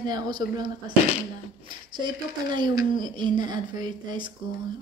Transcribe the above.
Ako sobrang lakas ng ulan. So, ito pala yung ina-advertise ko.